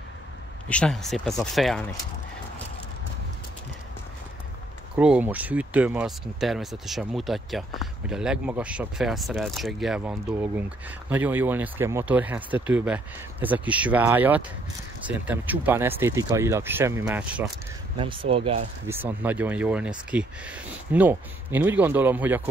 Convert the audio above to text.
És nagyon szép ez a felni. Krómos hűtőmaszk természetesen mutatja, hogy a legmagasabb felszereltséggel van dolgunk. Nagyon jól néz ki a motorháztetőbe ez a kis vájat. Szerintem csupán esztétikailag semmi másra nem szolgál, viszont nagyon jól néz ki. No, én úgy gondolom, hogy akkor